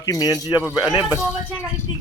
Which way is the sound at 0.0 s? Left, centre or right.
Left.